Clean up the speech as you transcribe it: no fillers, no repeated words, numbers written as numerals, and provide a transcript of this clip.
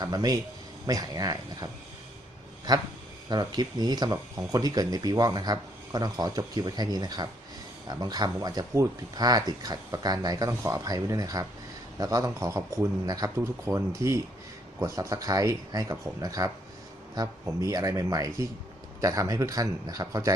มันไม่หายง่ายนะครับ ครับสำหรับคลิปนี้สำหรับของคนที่เกิดในปีวอกนะครับ ก็ต้องขอจบคลิปไว้แค่นี้นะครับ บางคำผมอาจจะพูดผิดพลาดติดขัดประการใดก็ต้องขออภัยไว้ด้วยนะครับ แล้วก็ต้องขอขอบคุณนะครับ ทุกๆคนที่กด Subscribe ให้กับผมนะครับ ถ้าผมมีอะไรใหม่ ๆ ที่จะทำให้ทุกท่านนะครับ เข้าใจ